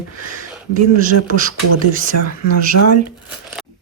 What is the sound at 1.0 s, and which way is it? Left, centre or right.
Speech, right.